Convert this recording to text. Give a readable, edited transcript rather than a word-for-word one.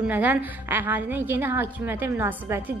Cümlədən əhalinin yeni hakimiyyətə münasibəti.